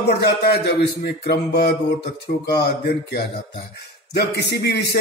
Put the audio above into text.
बढ़ जाता है जब इसमें क्रमबद्ध और तथ्यों का अध्ययन किया जाता है। जब किसी भी विषय